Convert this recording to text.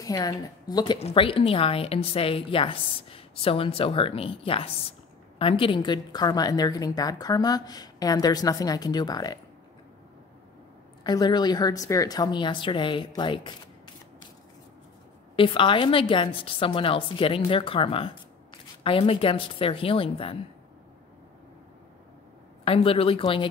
Can look it right in the eye and say, yes, so-and-so hurt me. Yes, I'm getting good karma and they're getting bad karma, and there's nothing I can do about it. I literally heard Spirit tell me yesterday, like, if I am against someone else getting their karma, I am against their healing then. I'm literally going